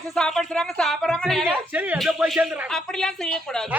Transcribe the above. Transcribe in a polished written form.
சாப்பாடு செய்றாங்க, சாப்பிடுறாங்க. சரி, ஏதோ போய் சேர்ந்துறாங்க. அப்படிலாம் செய்யக்கூடாது.